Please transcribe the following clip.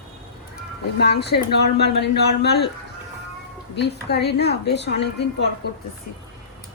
এই মাংসের নর্মাল, মানে নর্মাল বিফ কারি না বেশ অনেকদিন পর করতেছি।